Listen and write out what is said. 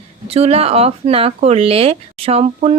চুলা অফ না করলে সম্পূর্ণ।